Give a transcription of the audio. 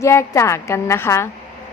แยกจากกันนะคะ